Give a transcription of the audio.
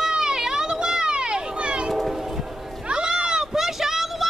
All the way! Come on, push all the way!